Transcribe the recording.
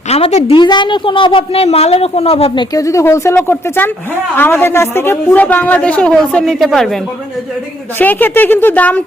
আমাদের ডিজাইনের কোনো অভাব নেই, মালেরও কোনো অভাব নেই। কেউ যদি হোলসেলও করতে চান, আমাদের কাছ থেকে পুরো বাংলাদেশে হোলসেল নিতে পারবেন। সেক্ষেত্রে কিন্তু দামটা।